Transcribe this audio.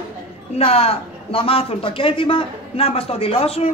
Να μάθουν το κένθημα, να μας το δηλώσουν.